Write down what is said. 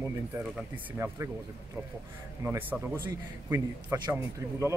Mondo intero tantissime altre cose, purtroppo non è stato così, quindi facciamo un tributo.